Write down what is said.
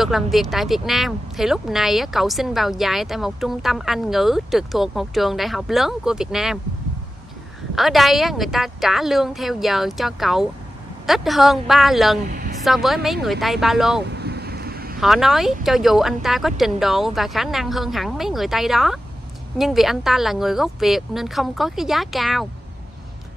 Được làm việc tại Việt Nam thì lúc này cậu xin vào dạy tại một trung tâm Anh ngữ trực thuộc một trường đại học lớn của Việt Nam. Ở đây người ta trả lương theo giờ cho cậu ít hơn 3 lần so với mấy người Tây ba lô. Họ nói cho dù anh ta có trình độ và khả năng hơn hẳn mấy người Tây đó, nhưng vì anh ta là người gốc Việt nên không có cái giá cao.